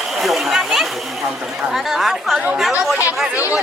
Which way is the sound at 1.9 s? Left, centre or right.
Centre.